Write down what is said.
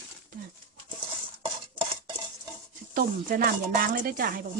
จ้ะ สิต้มใส่น้ำยานางเลยเด้อจ้าให้บัก